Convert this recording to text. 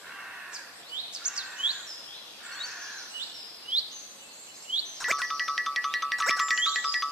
(no speech)